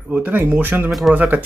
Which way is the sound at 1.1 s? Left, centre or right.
Right.